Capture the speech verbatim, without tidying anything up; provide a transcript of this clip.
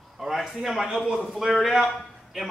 All right, see how my elbows are flared out? And